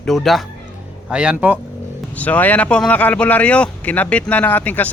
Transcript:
Duda. Ayan po. So ayan na po mga kaalbularyo, kinabit na ng ating kasama.